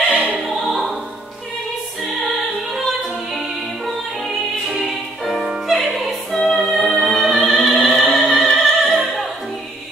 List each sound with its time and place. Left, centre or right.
0.1 s opera: right
0.5 s music: centre
4.6 s music: centre
5.5 s opera: centre
6.4 s music: centre